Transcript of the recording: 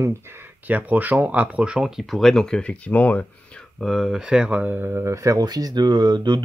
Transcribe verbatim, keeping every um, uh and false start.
Qui est approchant, approchant, qui pourrait donc effectivement euh, euh, faire, euh, faire office de, de